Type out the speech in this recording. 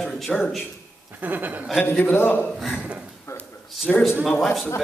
A church. I had to give it up. Seriously, my wife's a